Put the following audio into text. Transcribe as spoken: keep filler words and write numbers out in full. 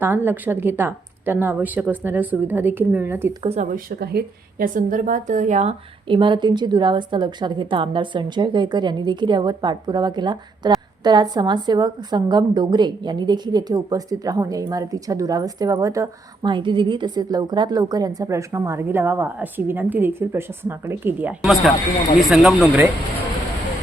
ताण लक्षात घेता त्यांना आवश्यक असणाऱ्या सुविधा देखील मिळणं तितकंच आवश्यक आहे. या संदर्भात या इमारतींची दुरावस्था लक्षात घेता आमदार संजय केळकर यांनी देखील याबाबत पाठपुरावा केला. तर तर आज समाजसेवक संगम डोंगरे यांनी देखील येथे उपस्थित राहून या इमारतीच्या दुरावस्थेबाबत माहिती दिली. तसेच लवकरात लवकर यांचा प्रश्न मार्गी लावावा अशी विनंती देखील प्रशासनाकडे केली आहे. नमस्कार, मी संगम डोंगरे.